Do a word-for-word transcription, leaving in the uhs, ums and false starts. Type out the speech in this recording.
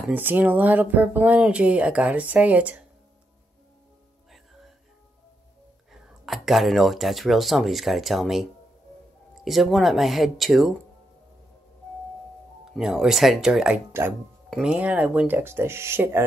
I've been seeing a lot of purple energy. I gotta say it. I gotta know if that's real. Somebody's gotta tell me. Is there one at my head too? No, or is that a dirt? I, I, man, I Windex the shit out